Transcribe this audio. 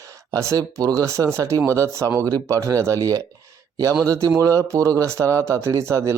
असे पूरग्रस्तांसाठी मदत सामग्री पाठवण्यात आली आहे. या मदतीमुळं पूरग्रस्तांना तातडीचा दिलासा.